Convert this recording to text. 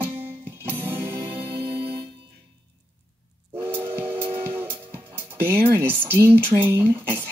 Bear and a steam train as